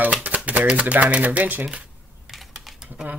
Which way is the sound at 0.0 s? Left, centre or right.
Right.